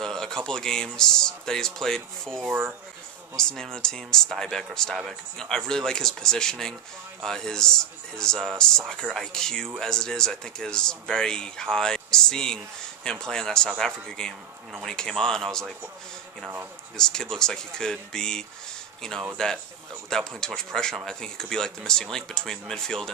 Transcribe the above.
A couple of games that he's played for, what's the name of the team? Stabæk or Stabæk. You know, I really like his positioning, his soccer IQ as it is, I think is very high. Seeing him play in that South Africa game, you know, when he came on, I was like, well, you know, this kid looks like he could be, you know, that without putting too much pressure on him, I think he could be like the missing link between the midfield.